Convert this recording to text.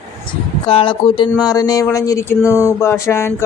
കാളക്കൂറ്റന്മാർ എന്നെ വളഞ്ഞിരിക്കുന്നു. ബാഷാൻ.